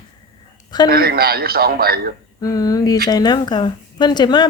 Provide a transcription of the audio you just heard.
เพิ่น ได้เลขหน้าอยู่สองใบอยู่ อืมดีใจนำค่ะ เพิ่นจะมา